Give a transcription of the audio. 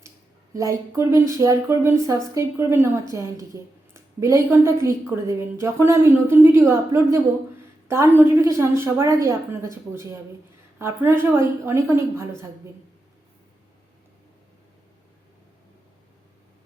Like করবেন, share করবেন, subscribe করবেন আমার চ্যানেলটিকে, বেল আইকনটা ক্লিক করে দেবেন। যখন আমি নতুন ভিডিও আপলোড দেব তার নোটিফিকেশান সবার আগে আপনার কাছে পৌঁছে যাবে। আপনারা সবাই অনেক অনেক ভালো থাকবেন।